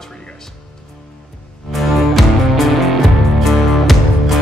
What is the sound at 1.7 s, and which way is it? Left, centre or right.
Music, centre.